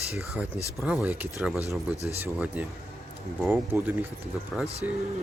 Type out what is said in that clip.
Всі хатні справи, які треба зробити сьогодні, бо будемо їхати до праці.